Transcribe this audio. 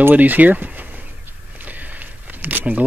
Abilities here. My